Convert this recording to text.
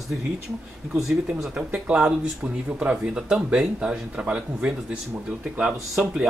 De ritmo, inclusive temos até o teclado disponível para venda também, tá? A gente trabalha com vendas desse modelo teclado sampleado.